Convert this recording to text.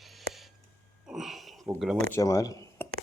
Programme হচ্ছে আমার।